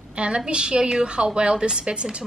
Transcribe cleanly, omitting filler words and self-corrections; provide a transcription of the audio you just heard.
And let me show you how well this fits into